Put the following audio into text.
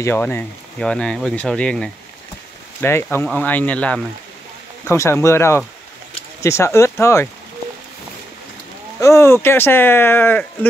Gió này, gió này, bừng sầu riêng này. Đấy, ông anh này làm này. Không sợ mưa đâu. Chỉ sợ ướt thôi. Ừ, kéo xe.